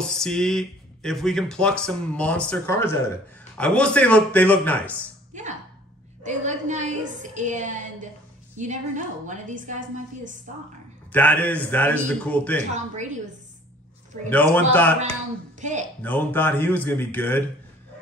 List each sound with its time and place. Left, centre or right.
0.0 s speech: centre
5.3 s a woman's voice: right
11.1 s speech: centre
12.7 s a woman's voice: right
14.3 s a man's voice: centre
15.6 s a woman's voice: right
16.0 s a man's voice: centre